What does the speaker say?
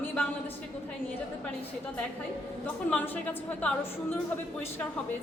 আমি বাংলাদেশকে কোথায় নিয়ে যেতে পারি সেটা দেখাই, তখন মানুষের কাছে হয়তো আরও সুন্দরভাবে পরিষ্কার হবে।